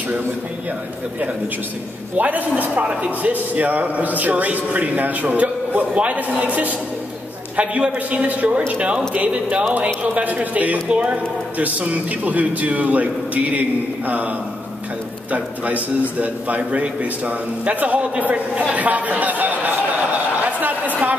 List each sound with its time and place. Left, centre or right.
2.1 s a man's voice: right
15.3 s a man's voice: right